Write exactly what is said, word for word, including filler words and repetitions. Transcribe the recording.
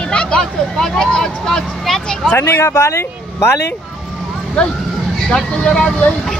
సన్నీగా Bali Bali.